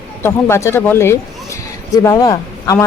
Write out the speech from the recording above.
তখন বাচ্চাটা বলে যে বাবা, আমার